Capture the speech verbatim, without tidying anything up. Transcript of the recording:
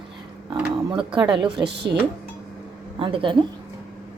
మునక్కాడలు fresh, అందుకని.